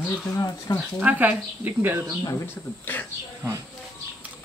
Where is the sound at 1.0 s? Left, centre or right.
Centre.